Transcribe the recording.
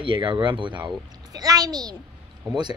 嘢㗎嗰間鋪頭？食拉麵。好唔好食？